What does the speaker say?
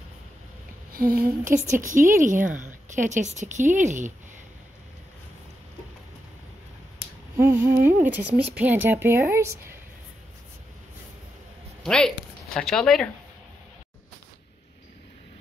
Just a kitty, huh? Cat, just a kitty. Mm-hmm. Just Miss Panda Bears. All right, talk to y'all later.